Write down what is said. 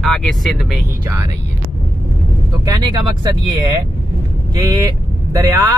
आगे सिंध में ही जा रही है। तो कहने का मकसद ये है कि दरिया।